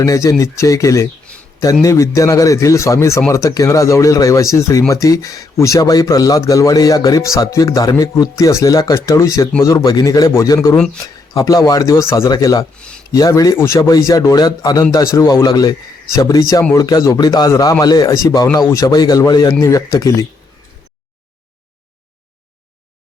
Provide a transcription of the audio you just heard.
करण्याचे निश्चय केले. त्यांनी विद्यानगर येथील स्वामी समर्थ केंद्राजवळील रहिवासी श्रीमती उषाबाई प्रल्हाद गलवाडे या गरीब, सात्विक, धार्मिक वृत्ती असलेल्या कष्टाळू शेतमजूर भगिनीकडे भोजन करून आपला वाढदिवस साजरा केला. यावेळी उषाबाईच्या डोळ्यात आनंदाश्रू वाहू लागले. शबरीच्या मोडक्या झोपडीत आज राम आले, अशी भावना उषाबाई गलवाडे यांनी व्यक्त केली.